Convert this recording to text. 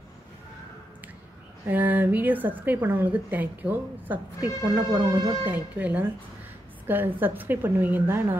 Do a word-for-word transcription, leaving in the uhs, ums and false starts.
Video subscribe பண்ணவங்களுக்கு thank you. Subscribe பண்ண போகிறவங்களுக்கும் thank you. எல்லோரும் சப்ஸ்கிரைப் பண்ணுவீங்கன்னு தான் நான்.